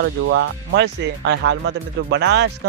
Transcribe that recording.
જોવા મળશે. અને હાલમાં તો મિત્રો બનાસકાંઠા.